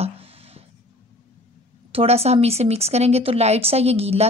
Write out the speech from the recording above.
थोड़ा सा हम इसे मिक्स करेंगे तो लाइट सा ये गीला।